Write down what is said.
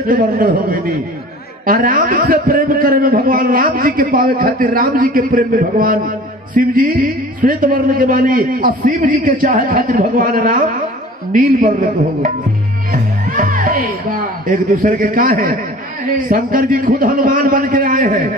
वर्ण हो गई। और राम से प्रेम करे में भगवान राम जी के पावे खातिर राम जी के प्रेम में भगवान शिव जी श्वेत वर्ण के बानी और शिव जी के चाहे खातिर भगवान राम नील वर्ण के हो गए। एक दूसरे के का है, शंकर जी खुद हनुमान बन के आए हैं।